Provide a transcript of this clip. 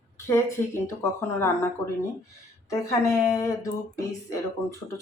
খেয়েছি কিন্তু কখনো রান্না করিনি। তো এখানে 2 পিস এরকম ছোট।